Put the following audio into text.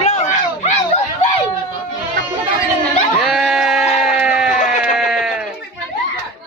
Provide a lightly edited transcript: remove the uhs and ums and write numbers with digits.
Yeah!